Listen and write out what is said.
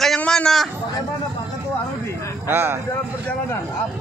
Yang mana? Bagaimana Pak Ketua Rudi? Di dalam perjalanan.